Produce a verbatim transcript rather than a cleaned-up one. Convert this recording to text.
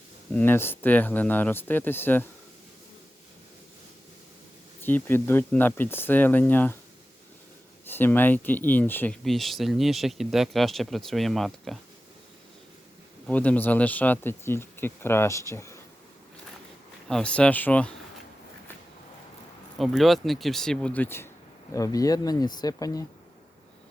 Не встигли нароститися. Ті підуть на підсилення сімейки інших, більш сильніших і де краще працює матка. Будемо залишати тільки кращих. А все, що обльотники, всі будуть об'єднані, сипані.